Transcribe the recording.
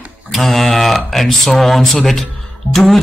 and so on, so that do.